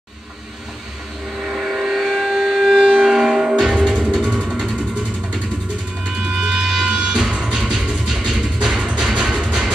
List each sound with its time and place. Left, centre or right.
1.4 s vehicle: centre
3.7 s music: right
4.3 s a sound: right
6.1 s music: centre